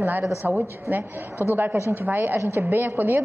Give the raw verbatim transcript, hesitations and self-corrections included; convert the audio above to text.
Na área da saúde, né? Todo lugar que a gente vai, a gente é bem acolhido.